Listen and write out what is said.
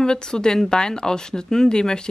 Kommen wir zu den Beinausschnitten, die möchte